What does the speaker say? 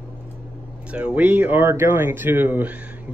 So we are going to